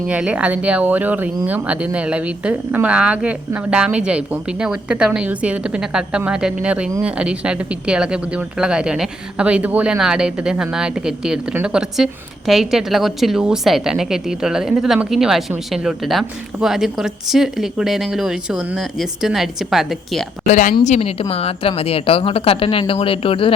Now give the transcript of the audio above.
കഴിഞ്ഞാൽ അതിന്റെ ആ ഓരോ റിങ്ങും അതിൽ നിന്ന് ഇളവിയിട്ട് നമ്മൾ ആകെ ഡാമേജ് ആയി പോകും. പിന്നെ ഒറ്റ തവണ യൂസ് ചെയ്തിട്ട് പിന്നെ കർട്ടൻ മാറ്റാൻ പിന്നെ റിങ് അഡീഷണൽ ആയിട്ട് ഫിറ്റ് ചെയ്യാനൊക്കെ ബുദ്ധിമുട്ടുള്ള കാര്യമാണ്. അപ്പോൾ ഇതുപോലെ നാടയിട്ട് ഇത് നന്നായിട്ട് കെട്ടിയെടുത്തിട്ടുണ്ട്. കുറച്ച് ടൈറ്റായിട്ടുള്ള കുറച്ച് ലൂസായിട്ടാണ് കെട്ടിയിട്ടുള്ളത്. എന്നിട്ട് നമുക്കിനി വാഷിംഗ് മെഷീനിലോട്ടിടാം. അപ്പോൾ ആദ്യം കുറച്ച് ലിക്വിഡ് ഏതെങ്കിലും ഒഴിച്ച് ഒന്ന് ജസ്റ്റ് ഒന്ന് അടിച്ച് പതയ്ക്കുക. അപ്പോൾ ഒരു 5 മിനിറ്റ് മാത്രം മതി കേട്ടോ. അങ്ങോട്ട് കർട്ടൻ രണ്ടും കൂടെ ഇട്ട് കൊടുത്ത്. ഒരു